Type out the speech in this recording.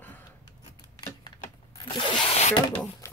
Just a struggle.